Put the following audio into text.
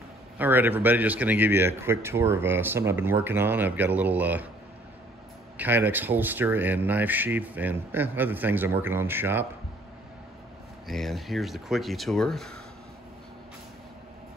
All right, everybody, just gonna give you a quick tour of something I've been working on. I've got a little Kydex holster and knife sheath and other things I'm working on in the shop. And here's the quickie tour.